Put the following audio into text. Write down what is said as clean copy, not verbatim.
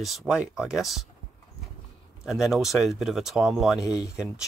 Just wait, I guess. And then also there's a bit of a timeline here. You can